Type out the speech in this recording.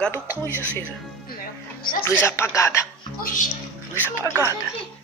Ou com luz acesa? Luz apagada. Oxi. Luz apagada.